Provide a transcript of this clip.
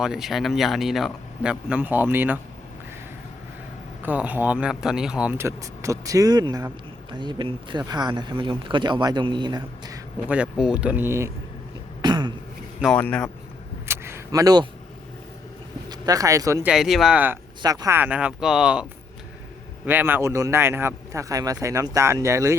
จะใช้น้ำยานี้แล้ว แบบน้ำหอมนี้เนาะ ก็หอมนะครับ ตอนนี้หอมสดชื่นนะครับ อันนี้เป็นเสื้อผ้านะท่านผู้ชมก็จะเอาไว้ตรงนี้นะครับ ผมก็จะปูตัวนี้ นอนนะครับ มาดู ถ้าใครสนใจที่ว่าซักผ้านะครับ ก็ แวะมาอุดหนุนได้นะครับ ถ้าใครมาใส่น้ำตาลหรือ